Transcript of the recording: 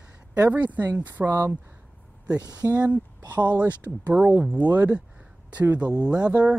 Everything from the hand-polished burl wood to the leather.